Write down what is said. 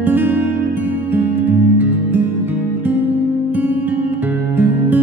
(no speech)